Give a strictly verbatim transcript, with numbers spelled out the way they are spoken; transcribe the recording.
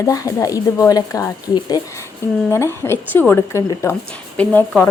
ഇതാ ഇതാ ഇതുപോലൊക്കെ ആക്കിയിട്ട് ഇങ്ങനെ വെച്ച് കൊടുക്കുന്നുണ്ട് കേട്ടോ. പിന്നെ കുറ.